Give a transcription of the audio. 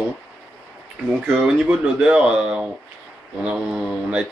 Donc au niveau de l'odeur, on a été